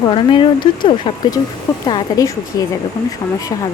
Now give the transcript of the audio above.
গরমের রোদ্দুর তো সব কিছু খুব তাড়াতাড়ি শুকিয়ে যাবে, কোনো সমস্যা হবে।